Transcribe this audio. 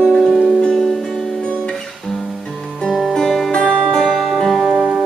(no speech)